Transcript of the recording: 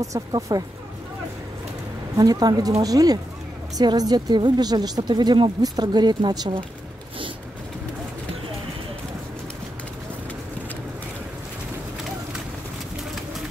В кафе. Они там, видимо, жили. Все раздетые выбежали. Что-то, видимо, быстро гореть начало.